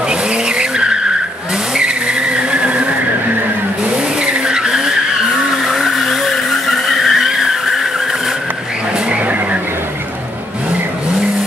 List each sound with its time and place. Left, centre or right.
0.1 s vehicle: centre
4.2 s vehicle: centre
5.7 s vehicle: centre
9.1 s vehicle: right